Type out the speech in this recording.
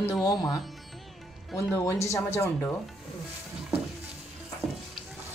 ಒಂದು ಓಮ ಒಂದು ಒಂಜಿ ಚಮಚ ಉಂಡು.